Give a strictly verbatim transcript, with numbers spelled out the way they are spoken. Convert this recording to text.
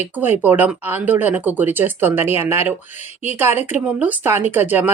ఎక్కువైపోవడం ఆందోళనకు గురిచేస్తోందని అన్నారు. ఈ కార్యక్రమంలో స్థానిక జమా.